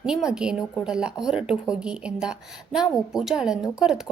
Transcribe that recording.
ನಿಮಗೇನೂ ಕೊಡಲ್ಲ, ಹೊರಟು ಹೋಗಿ ಎಂದ. ನಾವು ಪೂಜಾಳನ್ನು ಕರೆದುಕೊಂಡು.